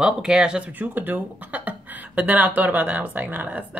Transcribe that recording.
Bubble cash, that's what you could do. But then I thought about that. I was like, nah,